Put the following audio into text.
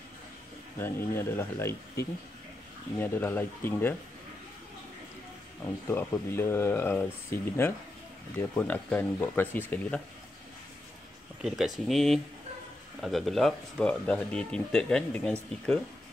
Dan ini adalah lighting. Ini adalah lighting dia. Untuk apabila signal, dia pun akan beroperasi sekali lah. Okey, dekat sini agak gelap sebab dah ditinted kan dengan stiker.